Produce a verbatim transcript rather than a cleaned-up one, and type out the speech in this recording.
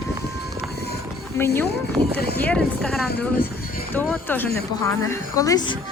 Меню, інтер'єр, інстаграм дивилась, то теж непогане. Колись.